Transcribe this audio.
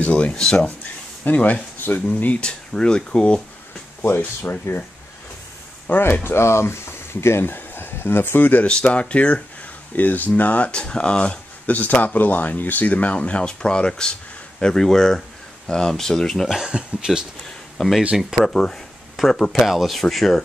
Easily. So anyway, it's a neat, really cool place right here. All right, again, and the food that is stocked here is not, this is top of the line. You can see the Mountain House products everywhere. So there's no, just amazing prepper palace for sure.